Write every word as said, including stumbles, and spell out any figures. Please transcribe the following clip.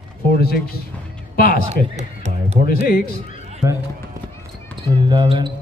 forty-six. Basket by forty-six. eleven.